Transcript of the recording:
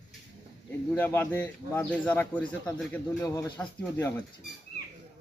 এই দুটা বাদে বাদে যারা করেছে তাদেরকে দলীয়ভাবে শাস্তিও দেওয়া হচ্ছে।